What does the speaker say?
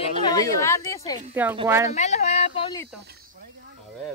Va a llevar, dice. Te aguardo. Me los voy a llevar, Pablito. A ver.